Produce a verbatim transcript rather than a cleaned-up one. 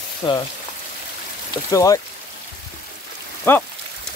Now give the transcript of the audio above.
So, I feel like, well,